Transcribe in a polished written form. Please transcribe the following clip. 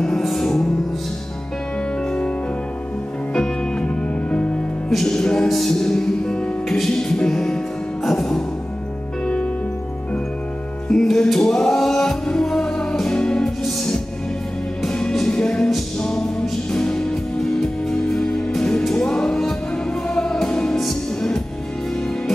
Métamorphose. Je plains celui que j'ai pu être avant. De toi à moi, je sais, j'ai gagné au change. De toi à moi, c'est vrai.